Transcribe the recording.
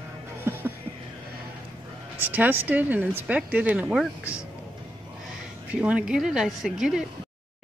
It's tested and inspected and it works. If you want to get it, I said get it.